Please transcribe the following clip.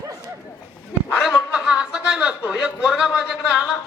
अरे म्हटलं, हा असं काय नसतो. एक पोरगा माझ्याकडे आला.